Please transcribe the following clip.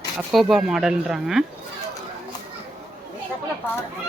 அக்கோபா மாடல்ன்றாங்க.